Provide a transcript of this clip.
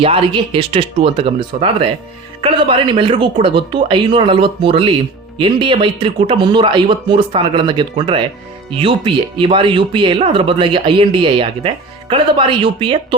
ಯಾರಿಗೆ ಎಷ್ಟೆಷ್ಟು ಅಂತ ಗಮನಿಸೋದಾದ್ರೆ, ಕಳೆದ ಬಾರಿ ನಿಮ್ಮೆಲ್ಲರಿಗೂ ಕೂಡ ಗೊತ್ತು, 543ರಲ್ಲಿ NDA ಮೈತ್ರಿಕೂಟ 353 ಸ್ಥಾನಗಳನ್ನು ಗೆದ್ದುಕೊಂಡ್ರೆ, UPA, ಈ ಬಾರಿ UPA ಇಲ್ಲ, ಅದರ ಬದಲಾಗಿ INDI ಆಗಿದೆ. ಕಳೆದ ಬಾರಿ UPA.